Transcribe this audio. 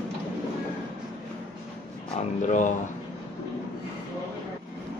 Andra.